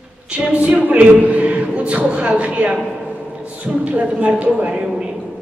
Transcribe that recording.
ჩემს ირგვლივ უცხო ხალხია, სულ მთლად მარტო ვარეული.